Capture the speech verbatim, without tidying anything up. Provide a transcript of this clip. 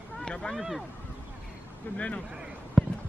Ich habe angepfiffen. Zum Lennart.